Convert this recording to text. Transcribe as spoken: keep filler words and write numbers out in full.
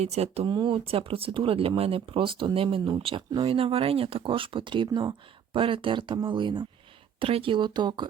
Тому ця процедура для мене просто неминуча. Ну і на варення також потрібно перетерта малина. Третій лоток.